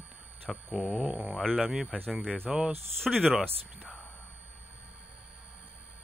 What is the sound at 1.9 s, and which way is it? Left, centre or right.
Speech, centre.